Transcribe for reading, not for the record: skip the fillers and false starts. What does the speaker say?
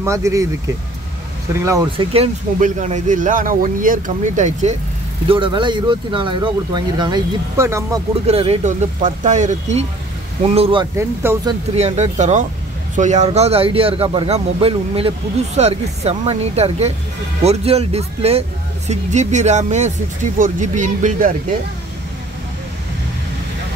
மாதிரி இருக்குது, சரிங்களா? ஒரு செகண்ட்ஸ் மொபைலுக்கான இது இல்லை, ஆனால் 1 இயர் கம்ப்ளீட் ஆயிடுச்சு. இதோட விலை 24,000 ரூபா கொடுத்து வாங்கியிருக்காங்க. இப்போ நம்ம கொடுக்குற ரேட் வந்து 10,300 ரூவா, 10,300 தரோம். ஸோ யாருக்காவது ஐடியா இருக்கா பாருங்கள். மொபைல் உண்மையிலே புதுசாக இருக்குது, செம்ம நீட்டாக இருக்குது. Original display, 6 GB RAM, 64 GB இன்பில்ட்டாக இருக்குது.